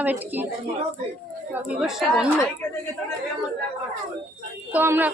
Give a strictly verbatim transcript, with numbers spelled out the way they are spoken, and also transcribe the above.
ভেটকি বিভৎস গন্ধ। তো আমরা।